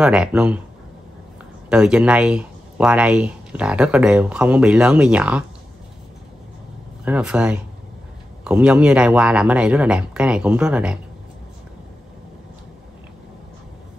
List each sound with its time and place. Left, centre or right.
0.0 s speech: centre
1.7 s speech: centre
7.1 s speech: centre